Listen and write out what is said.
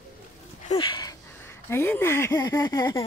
Ayan na.